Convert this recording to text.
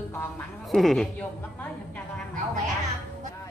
Còn mặn vô bắt mới cha tao ăn. Cậu bẻ.